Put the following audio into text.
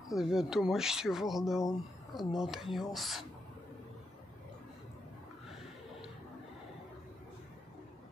There's been too much to fall down and nothing else.